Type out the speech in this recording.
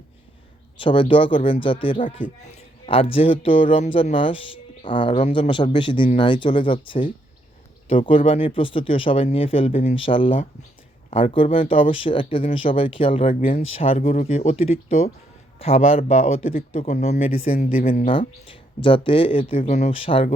সবাই দোয়া করবেন যাতে রাখি। আর যেহেতু রমজান মাস, আর রমজান মাস আর বেশি দিন নাই, চলে যাচ্ছে, তো কোরবানির প্রস্তুতিও সবাই নিয়ে ফেলবেন ইনশাল্লাহ। আর কোরবানিতে অবশ্যই একটা জিনিস সবাই খেয়াল রাখবেন, ষাঁড় গরুকে অতিরিক্ত খাবার বা অতিরিক্ত কোনো মেডিসিন দিবেন না, যাতে এতে কোনো ষাঁড়।